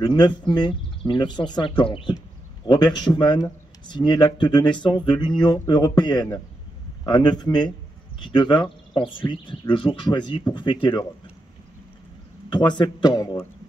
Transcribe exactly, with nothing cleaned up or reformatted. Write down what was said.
Le neuf mai mille neuf cent cinquante, Robert Schuman signait l'acte de naissance de l'Union européenne, un neuf mai qui devint ensuite le jour choisi pour fêter l'Europe. trois septembre,